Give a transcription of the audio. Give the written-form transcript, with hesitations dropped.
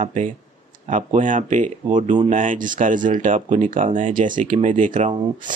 आपको यहाँ पे वो ढूंढना है जिसका रिजल्ट आपको निकालना है। जैसे कि मैं देख रहा हूँ।